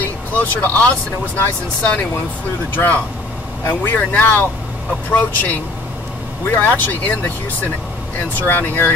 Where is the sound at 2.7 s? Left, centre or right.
Left.